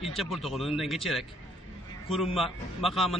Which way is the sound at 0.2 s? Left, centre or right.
Centre.